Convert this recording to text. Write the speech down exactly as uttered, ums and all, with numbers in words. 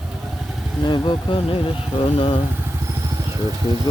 নেব কানের সোনা সখী।